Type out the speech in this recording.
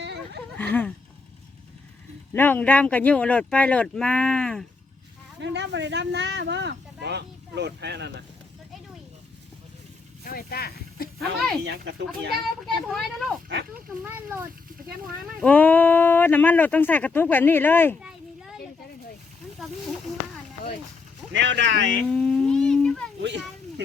น้องดำก็อยู่รถไปรถมา นางดำบ่ได้ดำหน้าบ่ บ่โหลดแพ้นั่นน่ะ เอาไอ้ตา ทำไม อีหยังกระตุกอีหยัง เอาไปเก็บหอยนะลูก ฮะ ไปเก็บหอยไหม โอ้น้ำมันรถต้องใส่กระตุกแบบนี้เลย แนวใด อืม อุ้ย